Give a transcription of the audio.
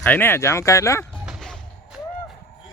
అయినాయా జామకాయలు?